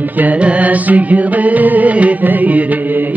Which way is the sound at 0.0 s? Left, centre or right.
Right.